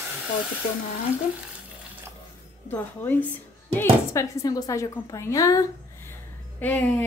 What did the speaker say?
Ó, tô pondo a água do arroz. E é isso, espero que vocês tenham gostado de acompanhar.